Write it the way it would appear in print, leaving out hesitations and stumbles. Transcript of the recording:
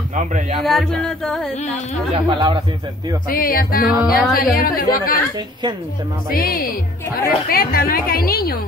No, hombre, ya muchas palabras sin sentido. Sí, ya está, ya salieron del huacal. Qué gente más. Sí, no respeta, no es que hay niños.